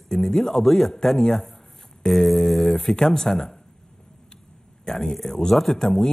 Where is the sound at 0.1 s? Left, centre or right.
Centre.